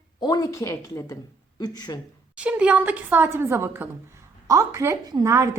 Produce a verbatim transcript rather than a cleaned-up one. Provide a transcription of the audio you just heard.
on iki ekledim üçün. Şimdi yandaki saatimize bakalım. Akrep nerede?